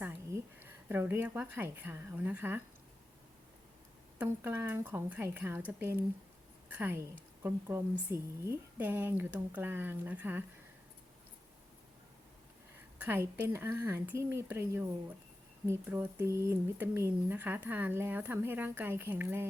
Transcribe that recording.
ๆ เราเรียกว่าไข่ขาวนะคะ ตรงกลางของไข่ขาวจะเป็นไข่กลมๆสีแดงอยู่ตรงกลางนะคะ ไข่เป็นอาหารที่มีประโยชน์ มีโปรตีน วิตามินนะคะ ทานแล้วทำให้ร่างกายแข็งแรง